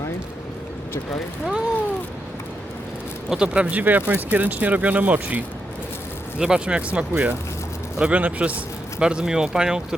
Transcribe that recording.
Czekaj. Oto prawdziwe japońskie ręcznie robione mochi. Zobaczymy, jak smakuje. Robione przez bardzo miłą panią, która